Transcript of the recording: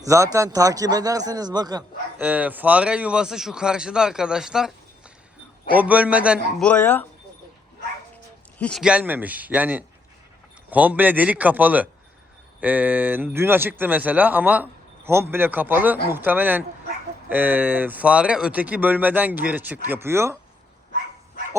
Zaten takip ederseniz bakın fare yuvası şu karşıda arkadaşlar. O bölmeden buraya hiç gelmemiş. Yani komple delik kapalı. Dün açıktı mesela ama komple kapalı. Muhtemelen fare öteki bölmeden gir çık yapıyor.